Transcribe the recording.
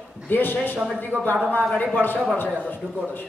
देश चाहिँ समृद्धिको बाटोमा अगाडि बढ्छ बढ्छ। हेर्नुहोस्, ढुक्क हुनुहोस्।